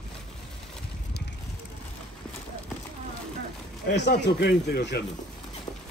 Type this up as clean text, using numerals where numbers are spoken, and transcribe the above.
E sad se okrenite još jednom.